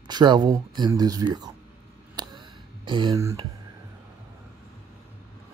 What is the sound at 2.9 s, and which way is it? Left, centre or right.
Speech, centre.